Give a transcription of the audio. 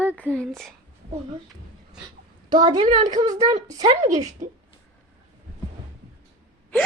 Korkunç. Onur. Daha demin arkamızdan sen mi geçtin?